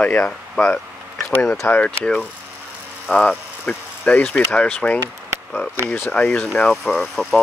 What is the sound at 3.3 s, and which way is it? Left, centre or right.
Speech, centre.